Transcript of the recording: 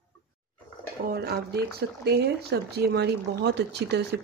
और आप देख सकते हैं सब्जी हमारी बहुत अच्छी तरह से।